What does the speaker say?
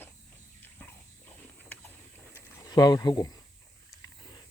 수확을 하고.